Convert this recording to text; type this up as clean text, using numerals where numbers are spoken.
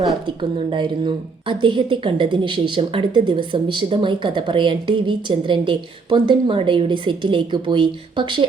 പ്രാർത്ഥിക്കുന്നുണ്ടായിരുന്നു. അദ്ദേഹത്തെ കണ്ടതിനു ശേഷം അടുത്ത ദിവസം വിശദമായി കഥ പറയാൻ TV ചന്ദ്രന്റെ പൊന്തന്മാടയുടെ സെറ്റിലേക്ക് പോയി. പക്ഷേ